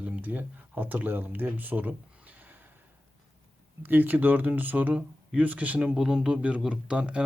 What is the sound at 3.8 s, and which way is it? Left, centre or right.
Speech, right.